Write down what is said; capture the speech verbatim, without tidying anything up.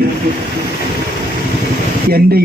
എന്റെ.